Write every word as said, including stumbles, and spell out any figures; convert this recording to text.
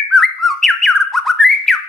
(no speech)